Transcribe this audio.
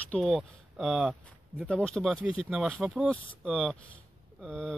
Что для того, чтобы ответить на ваш вопрос,